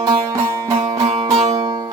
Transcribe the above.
(no speech)